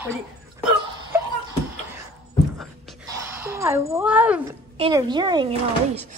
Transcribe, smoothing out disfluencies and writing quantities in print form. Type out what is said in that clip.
I love interviewing and all these.